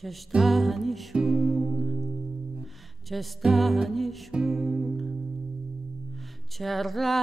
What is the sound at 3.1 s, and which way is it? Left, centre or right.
Music, centre.